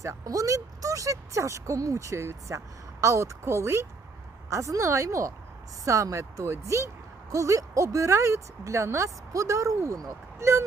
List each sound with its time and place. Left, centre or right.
0.0 s speech: right
6.4 s speech: right